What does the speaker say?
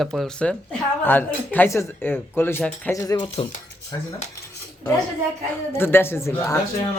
করছে। আর খাইছে কলই শাক খাইছে যে প্রথম? খাইছি না। তো দেশে ছিল। আর।